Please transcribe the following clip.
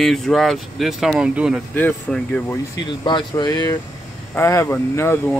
Drops. This time I'm doing a different giveaway. You see this box right here? I have another one.